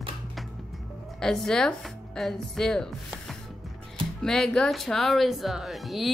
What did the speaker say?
As if Mega Charizard.